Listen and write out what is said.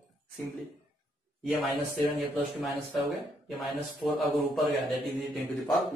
Simply ये -7, ये +2 -5 हो गया, ये -4 अगर ऊपर गया that is 10 to the power.